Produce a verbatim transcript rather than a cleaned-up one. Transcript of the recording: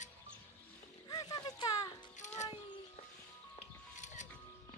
あ、食べた。かわいい。